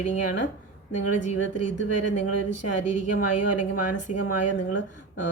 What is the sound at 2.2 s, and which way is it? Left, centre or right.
Speech, left.